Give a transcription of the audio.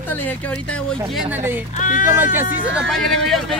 Le dije que ahorita voy llena, le dije. Y como que así se lo paga, le digo yo.